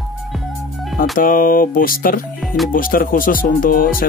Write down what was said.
atau booster. Ini booster khusus untuk